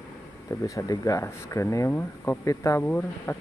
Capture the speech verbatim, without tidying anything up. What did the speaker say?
Teu bisa digaskeun ieu mah kopi tabur.